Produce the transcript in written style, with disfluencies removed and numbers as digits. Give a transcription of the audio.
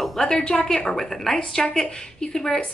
A leather jacket or with a nice jacket, you could wear it.